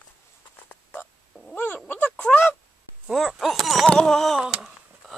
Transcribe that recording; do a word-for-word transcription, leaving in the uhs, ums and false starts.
What, what the crap?